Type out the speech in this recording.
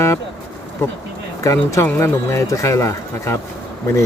บ พบ กันช่องน้าหนุ่มไงจะใครล่ะนะครับมื้อนี้